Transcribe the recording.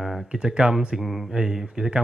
กิจกรรมสิ่งกิจกรรม